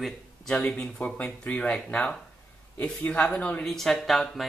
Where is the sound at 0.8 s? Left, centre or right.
Centre.